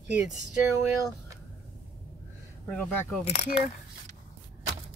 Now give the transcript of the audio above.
Heated steering wheel. I'm going to go back over here.